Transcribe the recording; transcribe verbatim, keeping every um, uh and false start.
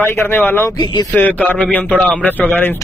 Try करने वाला हूँ कि इस कार में भी हम थोड़ा आर्मरेस्ट वगैरह।